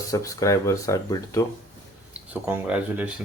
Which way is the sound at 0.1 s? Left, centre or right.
Centre.